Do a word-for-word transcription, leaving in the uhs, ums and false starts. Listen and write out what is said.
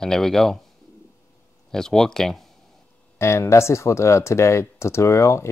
And there we go. It's working. And that's it for the today tutorial.